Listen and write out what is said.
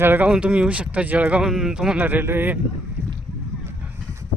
जळगावहून तुम्ही येऊ शकता. जळगावहून तुम्हाला रेल्वे.